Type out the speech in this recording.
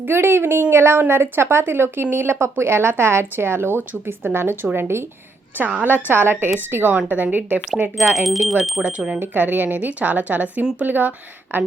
Good evening. ఎలా ఉన్నారు? చపాతీలోకి నీళ్ళ పప్పు ఎలా తయారు చేయాలో చూపిస్తున్నాను చూడండి. చాలా చాలా టేస్టీగా ఉంటుందండి. డెఫినెట్గా ఎండింగ్ వరకు కూడా చూడండి. కర్రీ అనేది చాలా చాలా సింపుల్గా అండ్.